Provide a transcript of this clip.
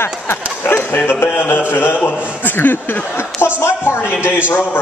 Gotta pay the band after that one. Plus, my partying days are over.